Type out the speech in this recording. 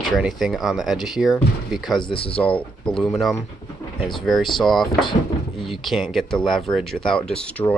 Or anything on the edge of here, because this is all aluminum and it's very soft. You can't get the leverage without destroying.